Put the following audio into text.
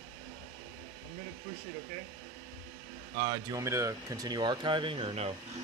I'm gonna push it, okay? Do you want me to continue archiving or no?